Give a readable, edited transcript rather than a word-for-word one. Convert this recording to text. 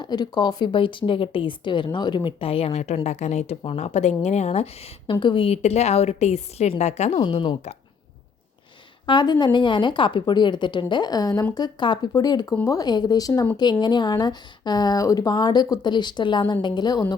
ഒരു coffee ബൈറ്റിന്റെയൊക്കെ taste വരുന്ന ഒരു മിഠായിയാണ് കേട്ടോ ഉണ്ടാക്കാനായിട്ട് പോകണം. അപ്പോൾ അതെങ്ങനെയാണ് നമുക്ക് വീട്ടിൽ ആ ഒരു ടേസ്റ്റിൽ ഉണ്ടാക്കാമെന്ന് ഒന്ന് നോക്കാം. ആദ്യം തന്നെ ഞാൻ കാപ്പിപ്പൊടി എടുത്തിട്ടുണ്ട്. നമുക്ക് കാപ്പിപ്പൊടി എടുക്കുമ്പോൾ ഏകദേശം നമുക്ക് എങ്ങനെയാണ് ഒരുപാട് കുത്തൽ ഇഷ്ടമല്ല എന്നുണ്ടെങ്കിൽ ഒന്ന്